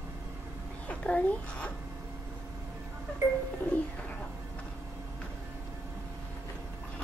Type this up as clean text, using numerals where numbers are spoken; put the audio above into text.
Hey, buddy. Hey.